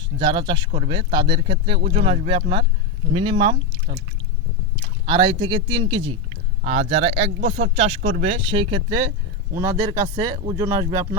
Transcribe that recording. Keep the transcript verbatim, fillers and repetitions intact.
যারা চাষ করবে তাদের ক্ষেত্রে ওজন আসবে আপনার মিনিমাম আড়াই থেকে তিন কেজি। আর যারা এক বছর চাষ করবে সেই ক্ষেত্রে ওনাদের কাছে ওজন আসবে আপনার।